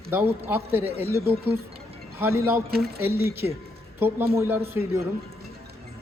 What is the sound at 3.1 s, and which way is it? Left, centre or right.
Speech, right.